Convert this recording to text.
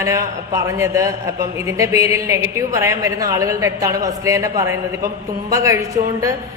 പറഞ്ഞത്. അപ്പം ഇതിന്റെ പേരിൽ നെഗറ്റീവ് പറയാൻ വരുന്ന ആളുകളുടെ അടുത്താണ് ഫസ്റ്റിലെ തന്നെ പറയുന്നത്. ഇപ്പം തുമ്പ കഴിച്ചുകൊണ്ട്